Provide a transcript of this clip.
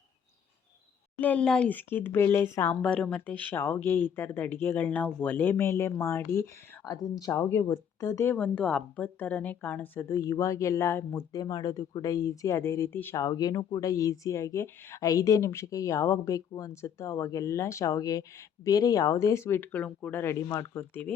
ಇಲ್ಲೆಲ್ಲ ಇಸ್ಕಿದ ಬೇಳೆ ಸಾಂಬಾರು ಮತ್ತು ಶಾವಿಗೆ ಈ ಥರದ ಅಡುಗೆಗಳನ್ನ ಒಲೆ ಮೇಲೆ ಮಾಡಿ ಅದನ್ನು ಶಾವಿಗೆ ಒತ್ತೋದೇ ಒಂದು ಹಬ್ಬದ ಥರನೇ ಕಾಣಿಸೋದು. ಇವಾಗೆಲ್ಲ ಮುದ್ದೆ ಮಾಡೋದು ಕೂಡ ಈಸಿ, ಅದೇ ರೀತಿ ಶಾವಿಗೆನೂ ಕೂಡ ಈಸಿಯಾಗಿ 5 ನಿಮಿಷಕ್ಕೆ ಯಾವಾಗ ಬೇಕು ಅನಿಸುತ್ತೋ ಅವಾಗೆಲ್ಲ ಶಾವಿಗೆ, ಬೇರೆ ಯಾವುದೇ ಸ್ವೀಟ್ಗಳನ್ನು ಕೂಡ ರೆಡಿ ಮಾಡ್ಕೊತೀವಿ.